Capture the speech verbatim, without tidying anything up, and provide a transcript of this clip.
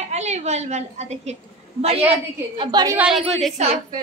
अरे बल बल देखिए बड़ी ये देखिए बड़ी वाली को देखिए।